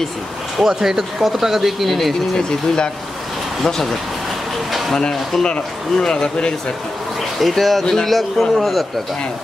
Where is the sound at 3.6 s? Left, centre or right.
Centre.